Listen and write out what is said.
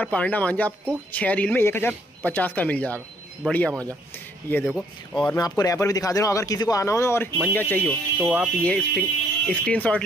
पांडा मांझा आपको 6 रील में 1050 का मिल जाएगा, बढ़िया मांझा। ये देखो, और मैं आपको रैपर भी दिखा दे रहा हूँ। अगर किसी को आना हो ना और मांझा चाहिए हो तो आप ये स्क्रीनशॉट।